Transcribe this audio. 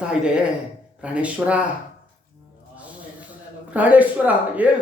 ಇದೆ. ಪ್ರಾಣೇಶ್ವರ, ಪ್ರಾಣೇಶ್ವರ, ಏನು?